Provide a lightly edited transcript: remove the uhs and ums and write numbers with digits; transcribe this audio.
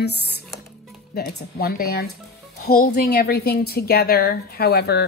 It's one band holding everything together. However,